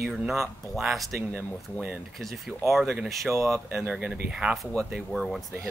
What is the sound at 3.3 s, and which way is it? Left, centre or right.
Speech, right.